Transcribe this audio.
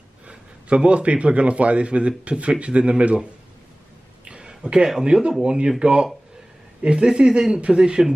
So most people are going to fly this with the switches in the middle. Okay, on the other one you've got, if this is in position